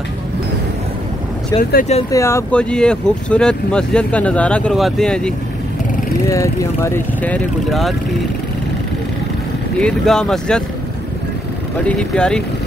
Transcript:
चलते चलते आपको जी ये खूबसूरत मस्जिद का नज़ारा करवाते हैं जी। ये है जी हमारे शहर गुजरात की ईदगाह मस्जिद, बड़ी ही प्यारी।